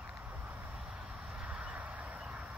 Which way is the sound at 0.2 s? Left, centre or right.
Right.